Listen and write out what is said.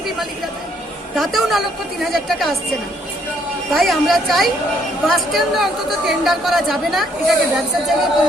মালিকরা দেয়, তাতেও 9,03,000 টাকা আসছে না। তাই আমরা চাই বাস স্ট্যান্ড অন্তত টেন্ডার করা যাবে না, এটাকে ব্যবসার জায়গায়।